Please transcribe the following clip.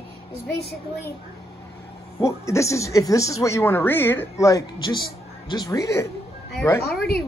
It's basically. Well, if this is what you want to read, like just read it. I already.